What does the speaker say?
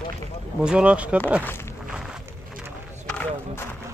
Бозор нархш када?